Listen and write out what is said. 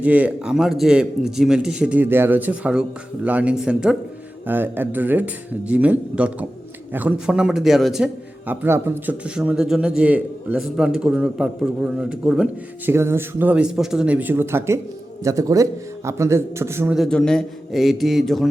যে আমার যে জিমেলটি সেটি দেওয়া রয়েছে faruklearningcenter@gmail.com। এখন ফোন নাম্বারটি দেওয়া রয়েছে। আপনারা আপনাদের ছোট্ট শ্রমিকদের জন্য যে লেসন প্ল্যানটি করবেন বা পাঠ পরিকল্পনাটি করবেন সেখানে যেন সুন্দরভাবে স্পষ্ট যেন এই বিষয়গুলো থাকে, যাতে করে আপনাদের ছোটো শ্রমিকদের জন্য এটি যখন